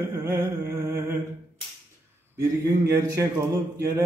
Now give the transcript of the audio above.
Bir gün gerçek olup gelen.